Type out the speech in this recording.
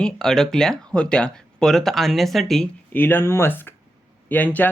अडकल्या होत्या. परत आणण्यासाठी इलॉन मस्क यांच्या.